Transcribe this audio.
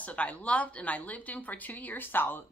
That I loved and I lived in for 2 years solid.